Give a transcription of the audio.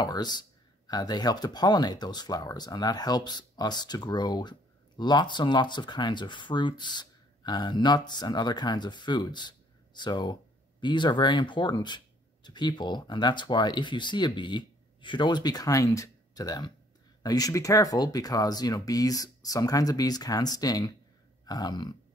They help to pollinate those flowers, and that helps us to grow lots and lots of kinds of fruits, nuts, and other kinds of foods. So bees are very important to people, and that's why if you see a bee, you should always be kind to them. Now you should be careful because, you know, bees, some kinds of bees can sting.